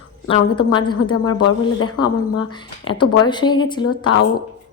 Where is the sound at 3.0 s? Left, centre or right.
Left.